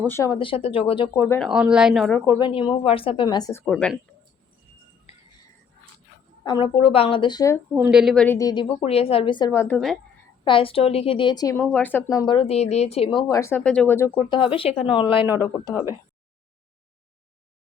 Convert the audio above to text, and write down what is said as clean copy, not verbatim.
অবশ্যই আমাদের সাথে যোগাযোগ করবেন, অনলাইন অর্ডার করবেন, ইমো হোয়াটসঅ্যাপে মেসেজ করবেন। আমরা পুরো বাংলাদেশে হোম ডেলিভারি দিয়ে দিব কুরিয়ার সার্ভিসের মাধ্যমে। প্রাইসটাও লিখে দিয়েছি, ইমো হোয়াটসঅ্যাপ নাম্বারও দিয়ে দিয়েছি। ইমো হোয়াটসঅ্যাপে যোগাযোগ করতে হবে, সেখানে অনলাইন অর্ডার করতে হবে।